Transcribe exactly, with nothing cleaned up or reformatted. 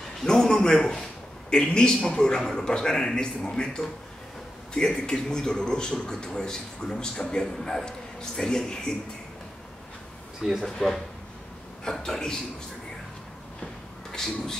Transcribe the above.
No uno nuevo, el mismo programa lo pasaran en este momento. Fíjate que es muy doloroso lo que te voy a decir, porque no hemos cambiado nada. Estaría vigente. Sí, es actual. Actualísimo estaría. Porque seguimos.